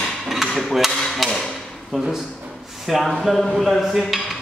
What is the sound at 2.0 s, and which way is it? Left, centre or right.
A man's voice, centre.